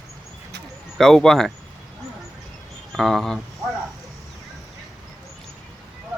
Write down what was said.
ગાવું પાસે. હા હા.